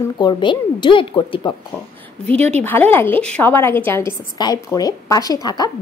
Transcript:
করবেন ডুয়েট কর্তৃপক্ষ। ভিডিওটি ভালো লাগলে সবার আগে চ্যানেলটি সাবস্ক্রাইব করে পাশে থাকা।